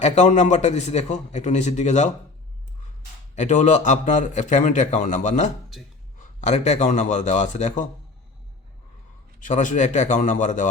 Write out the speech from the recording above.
Account নাম্বারটা দিছি, দেখো একটু নিচের দিকে যাও, এটা হলো আপনার payment account number না? জি। আরেকটা অ্যাকাউন্ট নাম্বার দেওয়া আছে, দেখো সরাসরি একটা অ্যাকাউন্ট নাম্বার দেওয়া।